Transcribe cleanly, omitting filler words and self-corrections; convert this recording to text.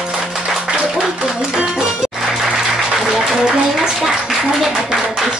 これ降りてもいいですか？ありがとうございました。小雨お届けし